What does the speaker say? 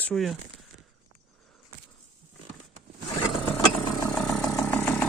Працює.